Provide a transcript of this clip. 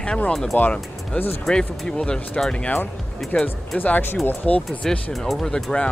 Hammer on the bottom. Now, this is great for people that are starting out because this actually will hold position over the ground.